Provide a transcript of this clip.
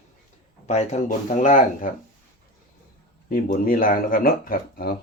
ไปทั้งบนทั้งล่างครับ มีบนมีล่างนะครับเนาะครับเอา